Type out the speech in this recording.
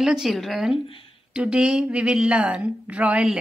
Hello children, today we will learn royal.